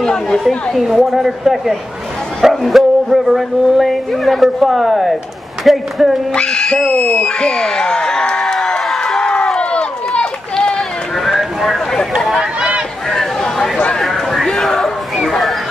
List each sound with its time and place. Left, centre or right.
0.0 s chatter: centre
0.7 s speech: centre
6.3 s speech: centre
9.6 s run: centre
11.1 s a sound: centre
12.4 s a sound: centre
13.1 s chatter: centre